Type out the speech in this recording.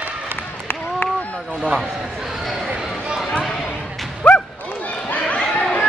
Noj zoo dua.